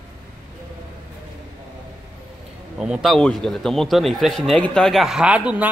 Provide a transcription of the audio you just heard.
Vamos montar hoje, galera. Estamos montando aí. Flashneg tá agarrado na